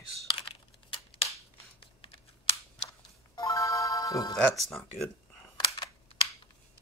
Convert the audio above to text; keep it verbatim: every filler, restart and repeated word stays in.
Ooh, that's not good.